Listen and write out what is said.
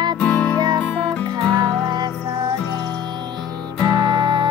A beautiful, colorful rainbow.